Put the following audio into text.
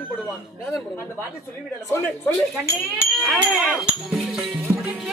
அந்த வார்த்தை சொல்லிவிடலாம். சொல்லு சொல்லு. கண்ணே.